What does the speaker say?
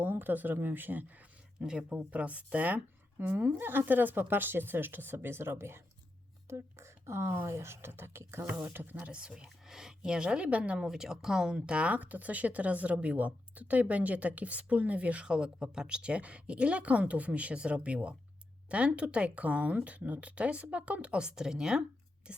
To zrobią się dwie półproste. No a teraz popatrzcie, co jeszcze sobie zrobię. Tak, o, jeszcze taki kawałeczek narysuję. Jeżeli będę mówić o kątach, to co się teraz zrobiło? Tutaj będzie taki wspólny wierzchołek, popatrzcie. I ile kątów mi się zrobiło? Ten tutaj kąt, no tutaj jest chyba kąt ostry, nie? Jest.